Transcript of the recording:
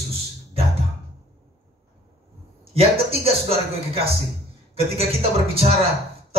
Yesus datang. Yang ketiga, saudara yang kekasih, ketika kita berbicara